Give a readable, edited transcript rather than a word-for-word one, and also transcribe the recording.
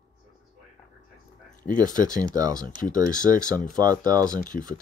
You get 15,000. Q36, 75,000. Q50.